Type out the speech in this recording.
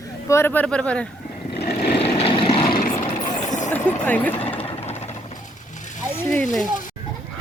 പോരെ പോരെ പോരെ പോരെ. ശരിയല്ലേ?